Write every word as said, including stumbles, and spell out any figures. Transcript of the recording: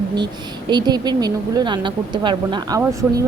এই টাইপের মেনুগুলো রান্না করতে পারবো না। আবার শনিবার।